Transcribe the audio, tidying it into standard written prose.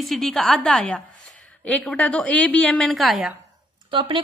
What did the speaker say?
CD का आधा आया, 1/2 ABMN का आया। तो अपने।